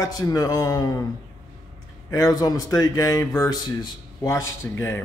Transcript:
Watching the Arizona State game versus Washington game,